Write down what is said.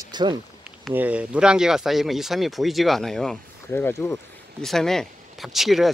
짙은 물안개가 쌓이면 이 섬이 보이지가 않아요. 그래가지고 이 섬에 박치기를.